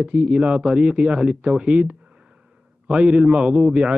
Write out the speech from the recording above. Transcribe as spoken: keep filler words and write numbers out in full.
إلى طريق أهل التوحيد غير المغضوب.